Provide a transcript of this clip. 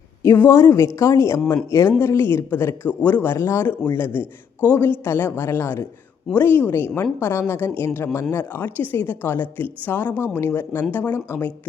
இவ்வாறு வெக்காளி அம்மன் எழுந்தருளி இருப்பதற்கு ஒரு வரலாறு உள்ளது. கோவில் தல வரலாறு. உறையூரை வன்பராந்தகன் என்ற மன்னர் ஆட்சி செய்த காலத்தில் சாரமா முனிவர் நந்தவனம் அமைத்து.